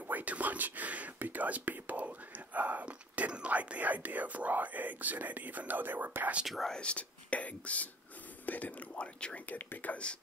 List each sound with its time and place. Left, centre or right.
0.0 s speech: right
6.4 s speech: centre
6.7 s speech: centre